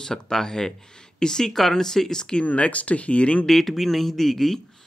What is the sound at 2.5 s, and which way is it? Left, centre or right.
Speech, left.